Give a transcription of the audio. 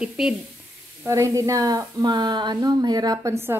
Tipid. Para hindi na mahirapan sa